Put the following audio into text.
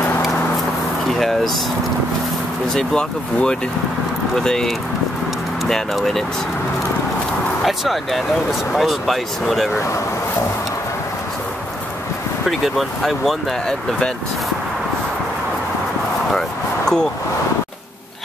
He has is a block of wood with a nano in it. It's not a nano, it's a bison. Oh, a bison, whatever. So, pretty good one. I won that at an event. Alright, cool.